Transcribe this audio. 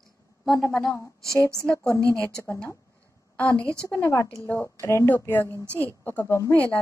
మొన్న మనం షేప్స్లో కొన్ని నేర్చుకున్నాం. ఆ నేర్చుకున్న వాటిల్లో రెండు ఉపయోగించి ఒక బొమ్మ ఎలా